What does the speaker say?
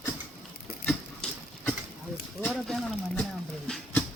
அது சோறத்தான் நம்ம என்ன பண்ணுறது?